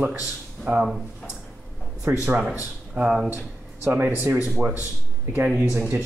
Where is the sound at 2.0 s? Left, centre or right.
Right.